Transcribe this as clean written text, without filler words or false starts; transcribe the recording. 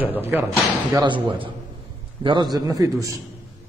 هذا الكراج هو هذا الكراج درنا فيه دوش.